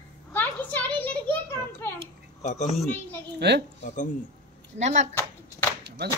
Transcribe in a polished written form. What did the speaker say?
बाकी सारी लड़कियां काम पे हैं। का कमी है? नहीं लगेंगी। हैं? का कमी है? नमक। नमक।